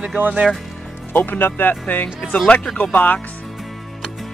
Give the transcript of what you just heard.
To go in there, open up that thing. It's an electrical box.